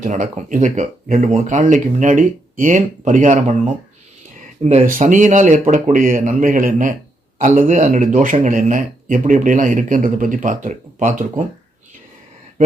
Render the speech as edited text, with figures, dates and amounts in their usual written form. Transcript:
நடக்கும். இதற்கு 2-3 காணொலிக்கு முன்னாடி ஏன் பரிகாரம் பண்ணணும், இந்த சனியினால் ஏற்படக்கூடிய நன்மைகள் என்ன அல்லது அதனுடைய தோஷங்கள் என்ன, எப்படி எப்படியெல்லாம் இருக்குன்றதை பற்றி பார்த்துருக்கோம்.